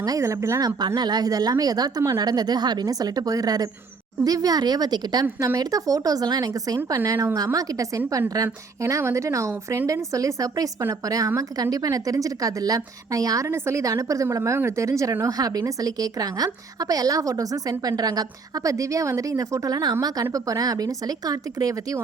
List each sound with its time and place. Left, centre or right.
0.0 s speech: right
0.6 s a woman's voice: right
6.7 s a woman's voice: right